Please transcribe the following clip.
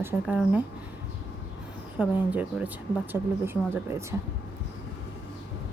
আসার কারণে সবাই এনজয় করেছে, বাচ্চাগুলো বেশি মজা পেয়েছে।